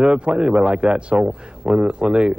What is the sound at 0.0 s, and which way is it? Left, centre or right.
A man's voice, centre.